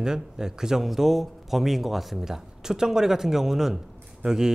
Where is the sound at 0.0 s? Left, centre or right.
Centre.